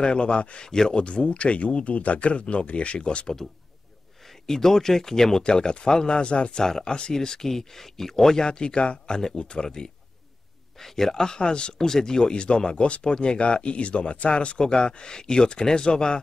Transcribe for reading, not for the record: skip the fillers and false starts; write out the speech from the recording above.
Izraelova, jer odvuče Judu da grdno griješi Gospodu. I dođe k njemu Telgat-Falnazar, car asirski, i ojadi ga, a ne utvrdi. Jer Ahaz uze dio iz doma Gospodnjega i iz doma carskoga i od knezova.